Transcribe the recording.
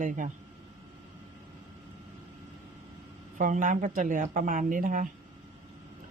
เลยค่ะ ฟองน้ำก็จะเหลือประมาณนี้นะคะ